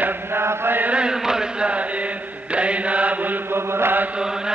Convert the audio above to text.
ابن خير المرسلين، زينب الكبرى.